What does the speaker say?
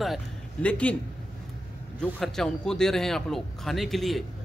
रहा है, लेकिन जो खर्चा उनको दे रहे हैं आप लोग खाने के लिए,